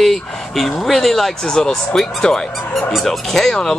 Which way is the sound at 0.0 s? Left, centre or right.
Centre.